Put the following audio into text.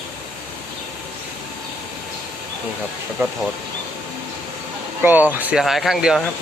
นี่ครับ แล้วก็ถอด ก็เสียหายข้างเดียวนะครับ